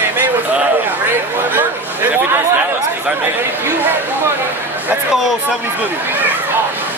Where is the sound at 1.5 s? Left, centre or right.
Right.